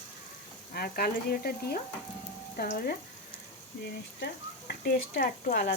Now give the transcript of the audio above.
আর কালো জিরেটা দিও, তাহলে জিনিসটা টেস্টটা একটু আলাদা।